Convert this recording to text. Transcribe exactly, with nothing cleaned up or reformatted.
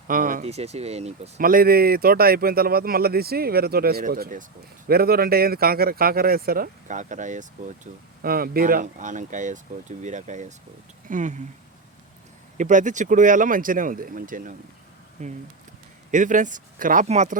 మళ్ళీ తీసేసి వేయనీకి వస్తుంది. మళ్ళీ ఇది తోట అయిపోయిన తర్వాత మళ్ళీ తీసి వేరే తోట వేసుకోవచ్చు. వేరే తోట వేసుకోవచ్చు. వేరే తోట అంటే ఏంది? కాకర కాకర వేస్తారా? కాకర వేసుకోవచ్చు. ఆ, బీర. ఆనం- ఆనంకాయ వేసుకోవచ్చు, బీరకాయ వేసుకోవచ్చు. ఇప్పుడైతే చిక్కుడు వేయాల మంచిగానే ఉంది. మంచిగానే ఉంది. ఇది ఫ్రెండ్స్, క్రాప్ మాత్రం.